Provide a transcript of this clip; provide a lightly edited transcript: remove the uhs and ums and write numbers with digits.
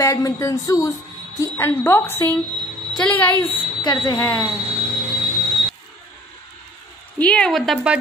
Badminton shoes की unboxing. चलिए guys करते हैं। ये है वो डब्बा।